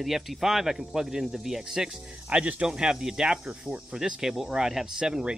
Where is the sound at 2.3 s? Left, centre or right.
Right.